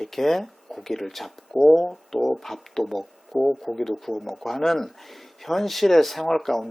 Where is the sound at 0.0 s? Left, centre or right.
Centre.